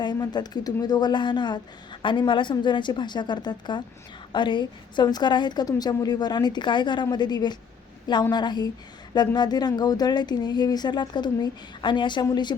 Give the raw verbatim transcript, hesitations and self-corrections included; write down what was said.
आई म्हणतात की तुम्ही दोघं लहान आहात आणि मला समजवण्याची भाषा करतात का? अरे, संस्कार आहेत का तुमच्या मुलीवर? आणि ती काय घरामध्ये दिवे लावणार आहे? लग्नाआधी रंग उधळले तिने, हे विसरलात का तुम्ही? आणि अशा मुलीची.